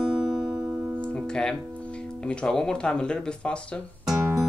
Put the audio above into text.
Okay, let me try one more time, a little bit faster.